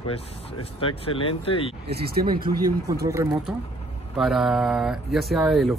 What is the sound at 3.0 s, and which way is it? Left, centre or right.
Speech, centre.